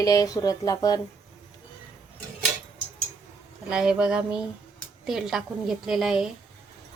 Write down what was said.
आहे सुरतला पण. चला, हे बघा, मी तेल टाकून घेतलेलं आहे.